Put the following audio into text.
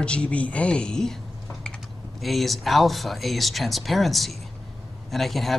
RGBA, A is alpha, A is transparency. And I can have